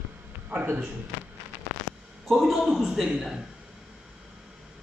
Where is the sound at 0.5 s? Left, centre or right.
Right.